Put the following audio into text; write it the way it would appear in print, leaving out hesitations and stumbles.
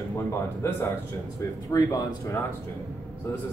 One bond to this oxygen, so we have three bonds to an oxygen. So this is